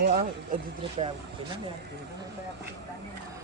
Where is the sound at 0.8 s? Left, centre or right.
Centre.